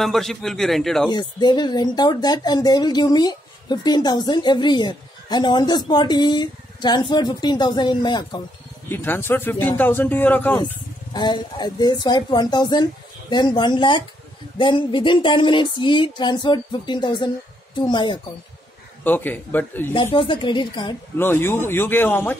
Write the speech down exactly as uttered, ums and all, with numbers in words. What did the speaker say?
Membership will be rented out. Yes, they will rent out that and they will give me fifteen thousand every year. And on the spot he transferred fifteen thousand in my account. He transferred fifteen thousand to your account. Yes. I, I, they swiped one thousand, then one lakh, then within ten minutes he transferred fifteen thousand to my account. Okay, but you, That was the credit card. No, you you gave how much?